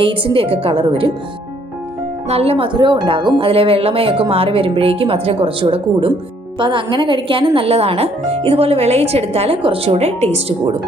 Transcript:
ഡേറ്റ്സിന്റെയൊക്കെ colour വരും. നല്ല മധുരവും ഉണ്ടാകും. അതിലെ വെള്ളമയൊക്കെ മാറി വരുമ്പോഴേക്കും മധുരം കുറച്ചുകൂടെ കൂടും. അപ്പോൾ അതങ്ങനെ കഴിക്കാനും നല്ലതാണ്. ഇതുപോലെ വിളയിച്ചെടുത്താൽ കുറച്ചുകൂടെ ടേസ്റ്റ് കൂടും.